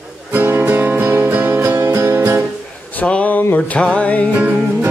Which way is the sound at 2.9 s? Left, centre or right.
Centre.